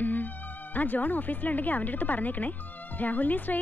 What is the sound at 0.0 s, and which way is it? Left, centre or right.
Music, left.